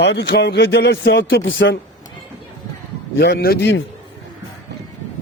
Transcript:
Abi kavga ederlerse al topu sen. Ya ne diyeyim?